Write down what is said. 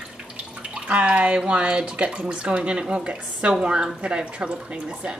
I wanted to get things going and it won't get so warm that I have trouble putting this in.